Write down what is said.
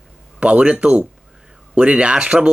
പൗരത്വവും ഒരു രാഷ്ട്രബോധ.